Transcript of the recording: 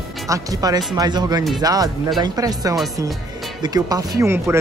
Aqui parece mais organizado, né? Dá impressão, assim, do que o PAF 1, por